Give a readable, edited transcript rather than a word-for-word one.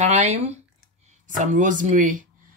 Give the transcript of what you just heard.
Thyme, some rosemary.